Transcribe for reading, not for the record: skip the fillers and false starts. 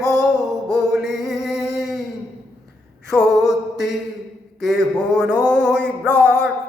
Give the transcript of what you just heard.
বলি, সত্যি কেহ নই।